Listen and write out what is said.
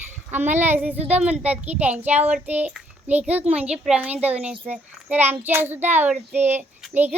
आम्हाला असे सुद्धा म्हणतात की त्यांचे आवडते लेखक म्हणजे प्रवीण दवणे सर. तर आमचे सुद्धा आवडते लेखक.